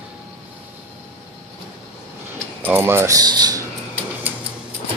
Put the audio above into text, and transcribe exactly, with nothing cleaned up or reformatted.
Almost.